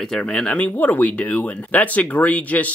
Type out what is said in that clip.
Right there, man. I mean, what are we doing? That's egregious.